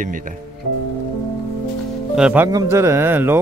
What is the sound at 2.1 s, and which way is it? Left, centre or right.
Speech, centre.